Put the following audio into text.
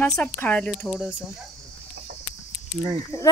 सब खा लो थोड़ो सो। नहीं।